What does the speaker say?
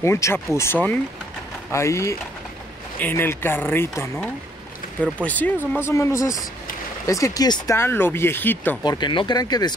Un chapuzón ahí en el carrito, ¿no? Pero pues sí, o sea, más o menos es que aquí está lo viejito, porque no crean que